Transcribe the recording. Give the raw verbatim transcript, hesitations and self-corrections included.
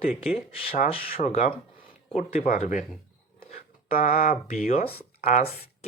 থেকে সাতশো গ্রাম করতে পারবেন। তা ভিউয়ার্স, আজকে।